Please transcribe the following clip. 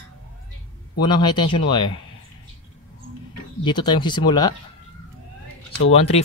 Unang high tension wire. Dito tayo magsisimula. So 134.